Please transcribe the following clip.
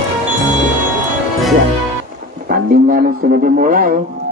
Ya, pertandingan sudah dimulai.